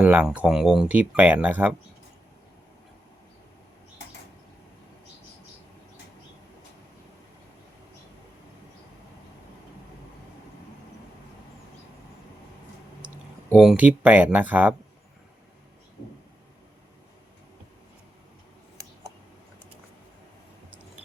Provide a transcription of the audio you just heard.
หลังขององค์ที่8นะครับ องค์ที่8นะครับ